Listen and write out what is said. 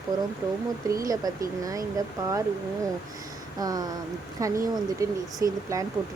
போகிறோம். ப்ரோமோ 3ல் பார்த்தீங்கன்னா இங்கே பாருவும் கனியும் வந்துட்டு சேர்ந்து பிளான் போட்டு.